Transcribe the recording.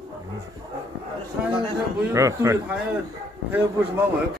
他这不用对，他又不什么我。